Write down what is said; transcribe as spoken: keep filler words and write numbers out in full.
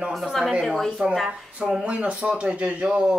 No, no sumamente sabemos. Egoísta. Somos, somos muy nosotros, yo, yo.